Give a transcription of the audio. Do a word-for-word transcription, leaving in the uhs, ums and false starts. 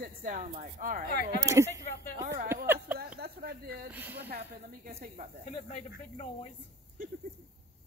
Sits down like, all right, well, All right, I'm gonna think about this. All right, well, that's what I, that's what I did. This is what happened. Let me go think about this. And it made a big noise.